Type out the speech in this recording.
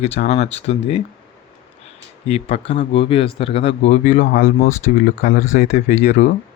చాలా నచ్చుతుంది. ఈ పక్కన గోబీ వేస్తారు కదా, గోబీలో ఆల్మోస్ట్ వీళ్ళు కలర్స్ అయితే వెయ్యరు.